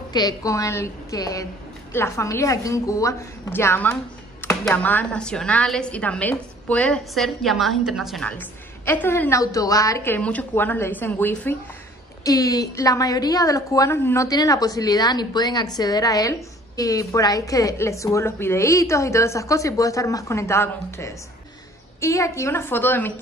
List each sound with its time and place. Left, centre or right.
0.1 s a woman's voice: centre